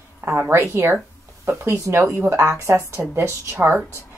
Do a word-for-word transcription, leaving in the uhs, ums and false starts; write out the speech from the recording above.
um, right here. But please note you have access to this chart.